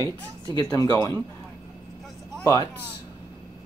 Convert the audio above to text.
To get them going, but